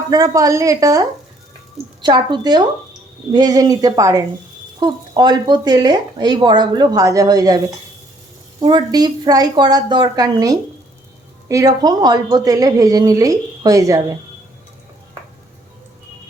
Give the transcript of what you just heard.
আপনারা পারলে এটা চাটুতেও ভেজে নিতে পারেন। খুব অল্প তেলে এই বড়াগুলো ভাজা হয়ে যাবে। পুরো ডিপ ফ্রাই করার দরকার নেই, এইরকম অল্প তেলে ভেজে নিলেই হয়ে যাবে।